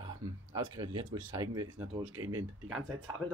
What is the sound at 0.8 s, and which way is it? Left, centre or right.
Speech, centre.